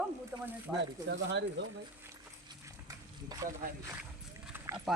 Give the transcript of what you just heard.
હું તમને ના, રિક્ષા તો સારી છે હો ભાઈ, રિક્ષા તો સારી છે.